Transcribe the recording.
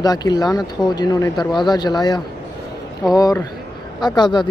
खुदा की लानत हो जिन्होंने दरवाज़ा जलाया और हक आज़ादी।